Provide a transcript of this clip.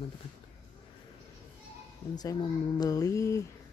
Teman-teman. Dan saya mau membeli.